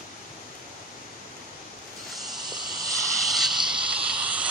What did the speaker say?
(no speech)